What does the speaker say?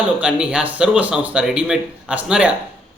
लोकांनी ह्या सर्व संस्था रेडीमेड असणाऱ्या.